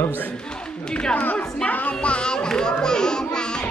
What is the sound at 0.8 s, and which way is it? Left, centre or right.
Speech, left.